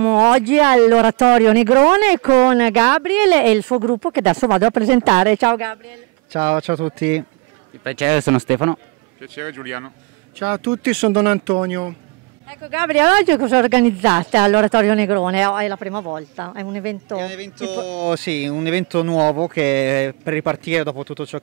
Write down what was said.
Oggi all'Oratorio Negrone con Gabriel e il suo gruppo che adesso vado a presentare. Ciao Gabriel. Ciao, ciao a tutti. Piacere, sono Stefano. Piacere Giuliano. Ciao a tutti, sono Don Antonio. Ecco Gabriel, oggi cosa organizzate all'Oratorio Negrone? È la prima volta, è un evento... È un evento, sì, un evento nuovo che per ripartire dopo tutto ciò